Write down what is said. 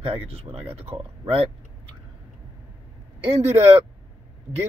Packages when I got the call, right? Ended up getting